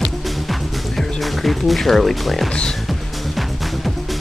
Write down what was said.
There's our Creeping Charlie plants.